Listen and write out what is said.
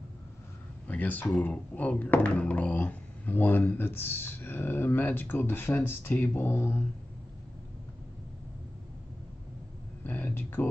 I guess we're gonna roll one. That's magical defense table. Magical.